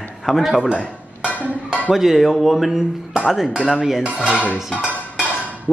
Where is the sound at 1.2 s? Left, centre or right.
Right.